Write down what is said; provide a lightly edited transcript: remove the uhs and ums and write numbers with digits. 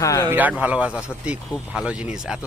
বিরাট ভালোবাসা, সত্যি খুব ভালো জিনিস। এত।